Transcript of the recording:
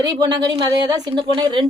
பெரிய பொண்ணாங்கடியும் அதே தான், சின்ன பொண்ணு ரெண்டு.